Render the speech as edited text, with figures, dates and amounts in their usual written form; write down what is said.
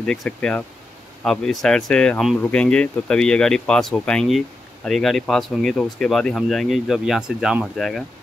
देख सकते हैं आप। अब इस साइड से हम रुकेंगे तो तभी ये गाड़ी पास हो पाएंगी, और ये गाड़ी पास होंगी तो उसके बाद ही हम जाएंगे जब यहाँ से जाम हट जाएगा।